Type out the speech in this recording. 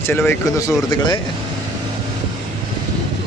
ചെലവഴിക്കുന്നു സുഹൃത്തുക്കളെ.